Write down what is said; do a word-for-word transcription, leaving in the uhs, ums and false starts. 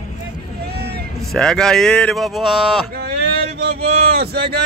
Cega ele, vovó! Cega ele, vovó! Cega.